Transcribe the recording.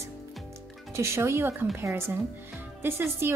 To show you a comparison, this is the